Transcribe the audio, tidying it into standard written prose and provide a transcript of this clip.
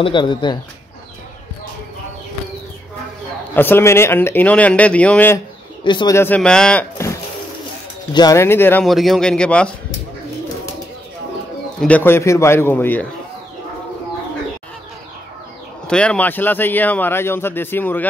बंद कर देते हैं। असल में इन्होंने अंडे दिए हुए हैं, इस वजह से मैं जाने नहीं दे रहा मुर्गियों के इनके पास। देखो ये फिर बाहर घूम रही है। तो यार माशाल्लाह से ये हमारा जो सा देसी मुर्गा।